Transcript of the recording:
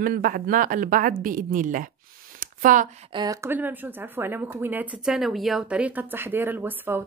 من بعضنا البعض بإذن الله. فقبل ما نمشيو نتعرفوا على مكونات الثانوية وطريقه تحضير الوصفة.